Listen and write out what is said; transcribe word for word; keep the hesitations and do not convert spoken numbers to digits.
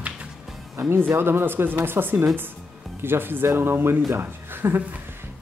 Pra mim, Zelda é uma das coisas mais fascinantes que já fizeram na humanidade.